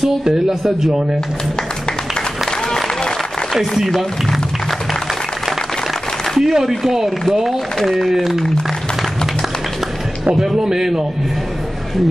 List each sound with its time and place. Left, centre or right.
0.2 s a man's voice: right
3.5 s a man's voice: centre
6.4 s a man's voice: centre
10.3 s a man's voice: centre